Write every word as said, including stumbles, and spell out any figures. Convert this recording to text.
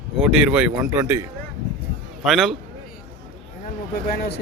ఒకటి ఇరవై, one twenty final. ముప్పై పైన.